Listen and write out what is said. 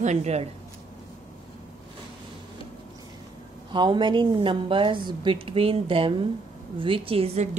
How many numbers between them which is